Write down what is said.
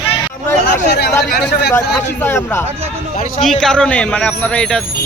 আমরা এই ফাঁসির দাবি করেছি ভাই, ফাঁসি চাই আমরা। কি কারণে মানে আপনারা এটা?